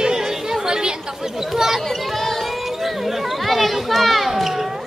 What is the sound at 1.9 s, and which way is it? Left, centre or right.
Chatter, centre.